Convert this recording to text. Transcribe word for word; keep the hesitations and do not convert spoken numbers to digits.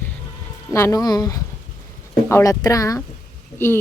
ನಾನು ಅವಳ ಹತ್ರ ಈ.